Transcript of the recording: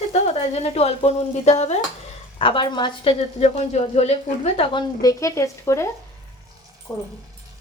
তো তাই জন্য একটু অল্প নুন দিতে হবে। আবার মাছটা যখন ঝোলে ফুটবে তখন দেখে টেস্ট করে করব।